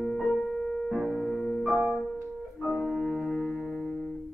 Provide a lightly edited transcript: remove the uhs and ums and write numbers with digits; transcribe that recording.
(no speech)